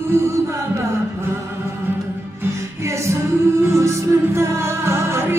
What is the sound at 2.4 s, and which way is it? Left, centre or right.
Music, right.